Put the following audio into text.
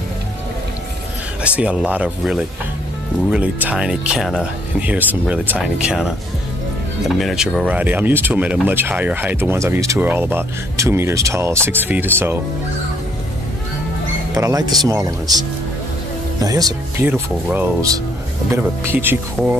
I see a lot of really, really tiny canna, and here's some really tiny canna, the miniature variety. I'm used to them at a much higher height. The ones I'm used to are all about 2 meters tall, 6 feet or so. But I like the smaller ones. Now here's a beautiful rose, a bit of a peachy coral.